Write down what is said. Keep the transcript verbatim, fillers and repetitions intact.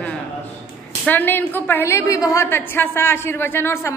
Sir ने इनको पहले भी बहुत अच्छा सा आशीर्वचन और।